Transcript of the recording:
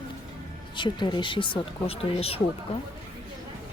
4600 коштує шубка.